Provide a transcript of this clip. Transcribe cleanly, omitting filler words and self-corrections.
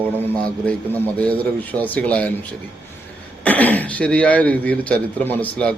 പോകണമെന്ന് ആഗ്രഹിക്കുന്ന മതേതര വിശ്വാസികളായാലും ശരി, ശരിയായ രീതിയിൽ ചരിത്രം മനസ്സിലാക്കുക.